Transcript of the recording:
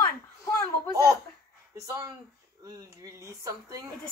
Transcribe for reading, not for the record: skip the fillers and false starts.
Hold on, what was that? Did someone release something? It's a